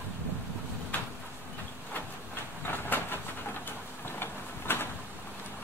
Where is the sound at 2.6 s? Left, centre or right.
Left.